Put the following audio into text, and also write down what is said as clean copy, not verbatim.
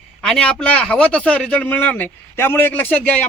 आणि आपला हवं तसं रिझल्ट मिळणार नाही. त्यामुळे एक लक्षात घ्या.